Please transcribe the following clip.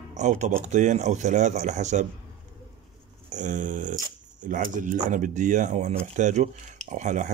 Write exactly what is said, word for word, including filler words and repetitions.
أو طبقتين أو ثلاث على حسب آه، العزل اللي أنا بدي اياه أو أنا محتاجه، أو على.